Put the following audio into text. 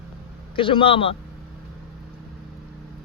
Кажи, мама.